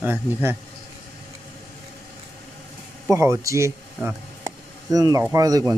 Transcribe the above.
哎，你看，不好接啊，这种老化的管。